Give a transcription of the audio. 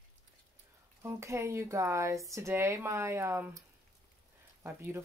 Okay, you guys, today my beautiful